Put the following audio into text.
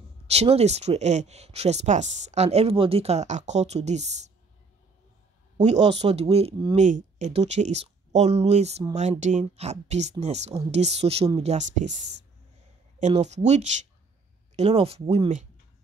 She no dey trespass, and everybody can accord to this. We all saw the way May Edochie is always minding her business on this social media space, and of which a lot of women.